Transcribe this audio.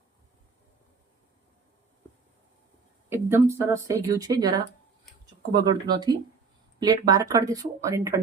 એકદમ સરસ થઈ ગયું છે, જરા ચોખ્ખું બગડતું નથી. પ્લેટ બહાર કાઢી દઈશું અને.